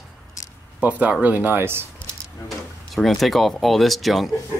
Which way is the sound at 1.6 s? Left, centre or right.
Right.